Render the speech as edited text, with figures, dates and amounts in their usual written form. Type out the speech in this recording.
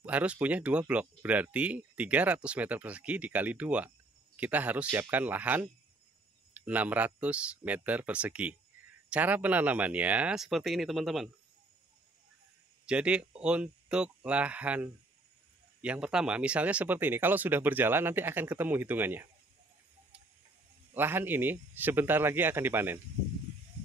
Harus punya dua blok, berarti 300 meter persegi dikali 2. Kita harus siapkan lahan 600 meter persegi. Cara penanamannya seperti ini teman-teman. Jadi untuk lahan yang pertama misalnya seperti ini. Kalau sudah berjalan nanti akan ketemu hitungannya. Lahan ini sebentar lagi akan dipanen.